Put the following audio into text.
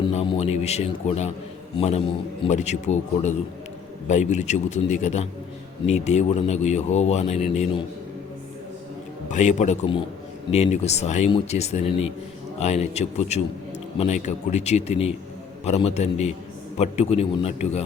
ఉన్నాము అనే విషయం కూడా మనము మరిచిపోకూడదు. బైబిల్ చెబుతుంది కదా, నీ దేవుడనగు యెహోవానని నేను భయపడకుము, నేను నీకు సహాయము చేస్తానని ఆయన చెప్పుచు మన యొక్క కుడి చేతిని పరమతండ్రి పట్టుకుని ఉన్నట్టుగా.